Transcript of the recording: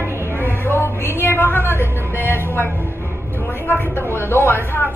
겨우 미니 앨범 하나 냈는데 정말 정말 생각했던 것보다 너무 많은 사랑.